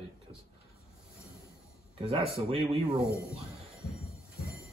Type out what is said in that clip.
Because that's the way we roll.